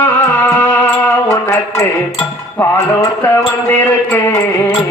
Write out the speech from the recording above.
உனக்கு பாலூத்த வந்திருக்கேன்.